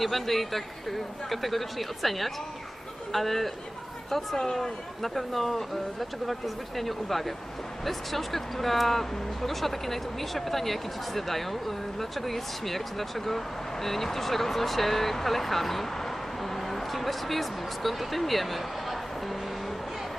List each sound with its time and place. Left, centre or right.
0.0 s speech: centre
4.4 s speech: centre
5.0 s speech: centre